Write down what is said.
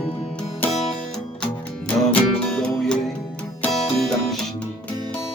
너무도 예쁜 당신.